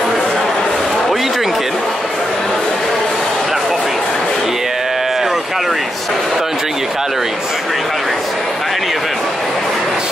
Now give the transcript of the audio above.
What are you drinking? Black coffee. Yeah. 0 calories. Don't drink your calories. Don't drink your calories. At any event.